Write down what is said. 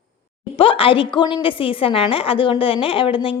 ഇപ്പോൾ അരിക്കൂണിന്റെ സീസണാണ്. അതുകൊണ്ട് തന്നെ എവിടെ.